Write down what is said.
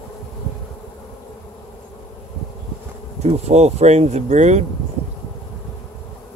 Two full frames of brood.